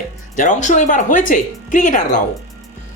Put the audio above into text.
যার অংশ এবার হয়েছে ক্রিকেটাররাও।